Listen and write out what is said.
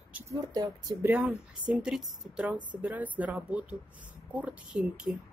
4 октября, 7:30 утра, собираюсь на работу. Город Химки.